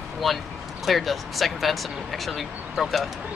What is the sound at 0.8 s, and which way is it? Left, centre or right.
Speech, centre.